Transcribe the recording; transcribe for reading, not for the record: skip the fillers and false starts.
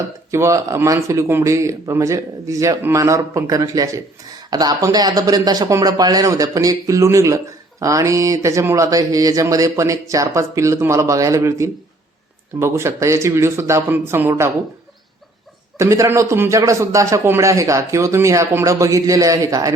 किंवा मानसुली कोंबडी, म्हणजे तिच्या मानावर पंख नसले असे. आता आपण काय आतापर्यंत अशा कोंबड्या पाळल्या नव्हत्या, पण एक पिल्लू निघलं आणि त्याच्यामुळं आता हे याच्यामध्ये पण एक 4-5 पिल्लं तुम्हाला बघायला मिळतील. बघू शकता, याची व्हिडिओ सुद्धा आपण समोर टाकू. तर मित्रांनो, तुमच्याकडे सुद्धा अशा कोंबड्या आहे का किंवा तुम्ही ह्या कोंबड्या बघितलेल्या आहे का? आणि